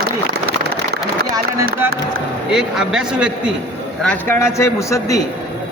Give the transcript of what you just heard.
आणि ती आल्यानंतर एक अभ्यासू व्यक्ती, राजकारणाचे मुसद्दी.